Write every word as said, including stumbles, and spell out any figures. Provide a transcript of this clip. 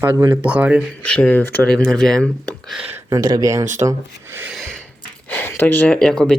Padły na puchary, się wczoraj wnerwiałem, nadrabiając to. Także jak obiecałem.